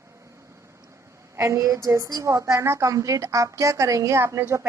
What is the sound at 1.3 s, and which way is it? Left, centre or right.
A woman's voice, right.